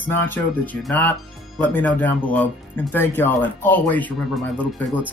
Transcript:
Nacho? Did you not? Let me know down below. And thank y'all. And always remember, my little piglets,